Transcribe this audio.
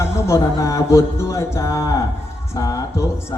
อนุโมทนาบุญด้วยจ้า สาธุ